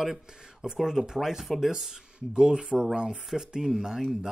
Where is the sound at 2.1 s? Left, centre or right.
Right.